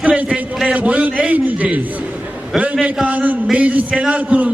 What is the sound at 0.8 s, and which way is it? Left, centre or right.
A man's voice, right.